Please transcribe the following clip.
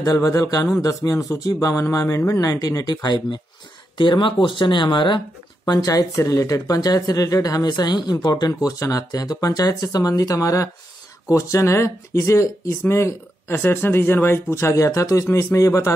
दल बदल कानून 10वीं अनुसूची 52वां अमेंडमेंट 1985 में। 13वां क्वेश्चन है हमारा पंचायत से रिलेटेड। पंचायत से रिलेटेड हमेशा ही इंपॉर्टेंट क्वेश्चन आते हैं। तो पंचायत से संबंधित हमारा क्वेश्चन है, इसे इसमें assertion reason wise पूछा गया था। तो इसमें ये बता